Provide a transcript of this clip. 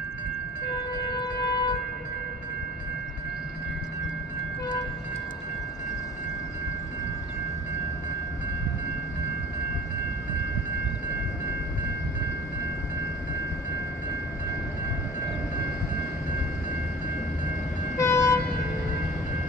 (no speech)